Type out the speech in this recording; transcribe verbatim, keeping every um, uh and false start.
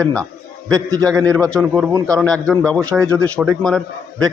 না, ব্যক্তিকে আগে নির্বাচন করুন, কারণ একজন ব্যবসায়ী যদি সঠিক মানের ব্যক্তি।